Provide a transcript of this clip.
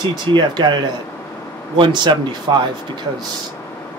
I've got it at 175 because